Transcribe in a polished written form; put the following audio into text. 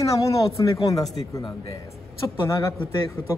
なものを詰め込んだスティックなんです。ちょっと長くて太